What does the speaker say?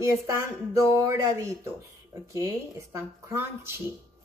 Y están doraditos, ¿ok? Están crunchy.